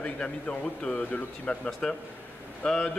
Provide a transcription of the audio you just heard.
Avec la mise en route de l'Optimat Master.